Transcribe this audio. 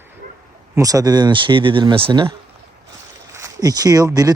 Musa Dede'nin şehit edilmesini. 2 yıl dili